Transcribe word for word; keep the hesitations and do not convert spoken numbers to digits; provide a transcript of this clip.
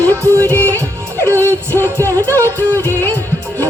পুরে রয়েছে কেন দূরে?